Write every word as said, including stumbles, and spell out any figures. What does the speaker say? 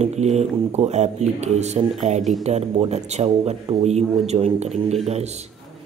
के लिए उनको एप्लीकेशन एडिटर बहुत अच्छा होगा तो ही वो ज्वाइन करेंगे गाइस।